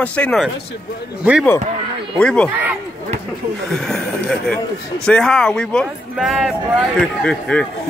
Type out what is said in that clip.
Say nothing. Weeber. Weeber. Say hi, Weeber. That's mad bright.